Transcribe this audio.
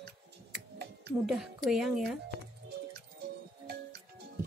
mudah goyang ya.